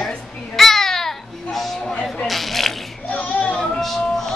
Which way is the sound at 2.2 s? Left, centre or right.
Centre.